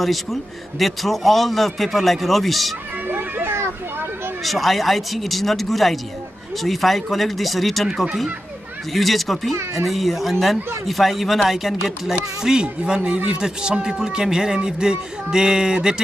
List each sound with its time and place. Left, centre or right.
0.0 s a man's voice: centre
3.1 s children playing: right
4.5 s a man's voice: centre